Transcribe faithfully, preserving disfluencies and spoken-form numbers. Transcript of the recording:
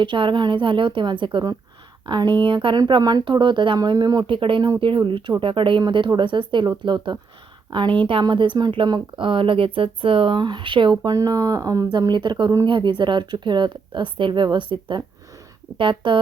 चार घाणे झाले होते माझे करून. आणि कारण प्रमाण थोडं होतं त्यामुळे मी मोठी कढई नव्हती ठेवली, छोट्या कढईमध्ये थोडंसंच तेल ओतलं होतं. आणि त्यामध्येच म्हटलं मग लगेचच शेव पण जमली तर करून घ्यावी, जर अर्चू खेळत असेल व्यवस्थित तर. त्यात.